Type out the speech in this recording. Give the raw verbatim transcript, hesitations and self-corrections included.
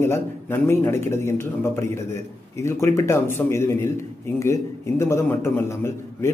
நன்மை நடக்கிறது என்று நம்பப்படுகிறது. இதில் குறிப்பிட்ட அம்சம் எதுவெனில், இங்கு இந்து மதம் மட்டுமல்லாமல்.